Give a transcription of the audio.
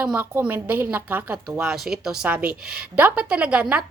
Mga comment dahil nakakatuwa. So ito sabi, dapat talaga not